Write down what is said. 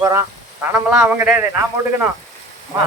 போகிறான். பணமெல்லாம் அவன் கிடையாது, நான் போட்டுக்கணும்.